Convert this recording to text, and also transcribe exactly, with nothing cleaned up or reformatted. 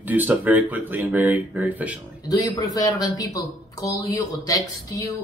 Do stuff very quickly and very, very efficiently. Do you prefer when people call you or text you?